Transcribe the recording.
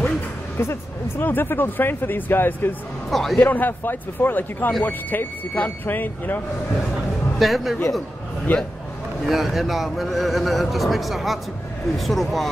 Because it's a little difficult to train for these guys because they don't have fights before. Like, you can't watch tapes, you can't train, you know. They have no rhythm. Yeah. Yeah, and it just makes it hard to sort of.